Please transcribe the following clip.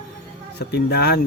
Sa tindahan.